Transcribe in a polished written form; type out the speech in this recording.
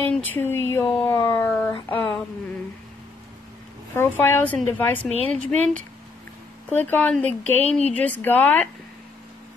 Into your profiles and device management. Click on the game you just got.